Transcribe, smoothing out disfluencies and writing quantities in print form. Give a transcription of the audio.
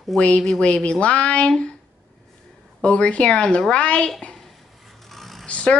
Wavy, wavy line. Over here on the right,